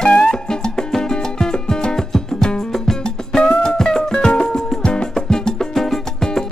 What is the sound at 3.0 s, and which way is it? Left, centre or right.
Music, left.